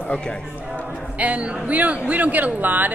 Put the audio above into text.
Okay. And we don't get a lot.